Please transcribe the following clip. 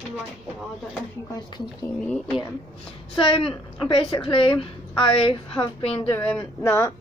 Right here, I don't know if you guys can see me. Yeah. So basically, I have been doing that.